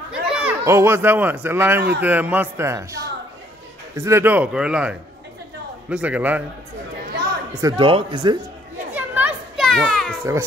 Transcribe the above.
Oh, what's that one? It's a lion with a mustache. Is it a dog or a lion? It's a dog. Looks like a lion. It's a dog. It's a dog, is it? It's a mustache. What?